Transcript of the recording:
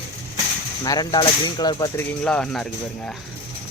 மிரண்டால green colour பார்த்துருக்கீங்களா? என்ன இருக்குது பாருங்க.